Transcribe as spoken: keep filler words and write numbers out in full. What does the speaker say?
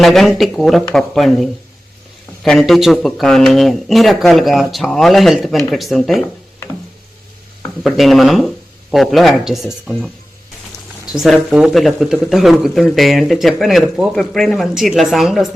నగంటి కూర పప్పు అండి. కంటి చూపు కానీ అన్ని రకాలుగా చాలా హెల్త్ బెనిఫిట్స్ ఉంటాయి. ఇప్పుడు దీన్ని మనం పోపులో యాడ్ చేసేసుకుందాం. చూసారా, పోపు ఇలా కుత్త కుత్త ఉడుకుతుంటే, అంటే చెప్పాను కదా, పోపు ఎప్పుడైనా మంచి ఇట్లా సౌండ్ వస్తే.